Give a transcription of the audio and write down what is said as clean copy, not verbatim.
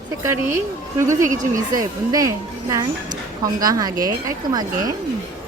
색깔이 붉은색이 좀 있어야 예쁜데 난 건강하게 깔끔하게.